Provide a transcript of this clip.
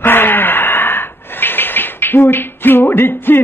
Pucuk dicinta.